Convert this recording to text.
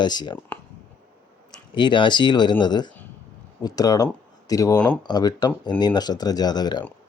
രാശിയാണ്. ഈ രാശിയിൽ വരുന്നത് ഉത്രാടം, തിരുവോണം, അവിട്ടം എന്നീ നക്ഷത്ര ജാതകരാണ്.